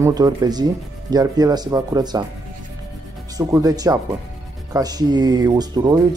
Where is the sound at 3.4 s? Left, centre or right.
Centre.